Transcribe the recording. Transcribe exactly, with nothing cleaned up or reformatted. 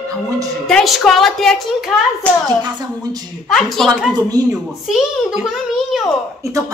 Aonde? Da escola até aqui em casa. Aqui em casa onde? Aqui em casa. No condomínio? Sim, do condomínio. Então,